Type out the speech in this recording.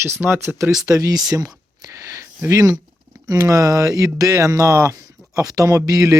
16308. Він іде на автомобілі.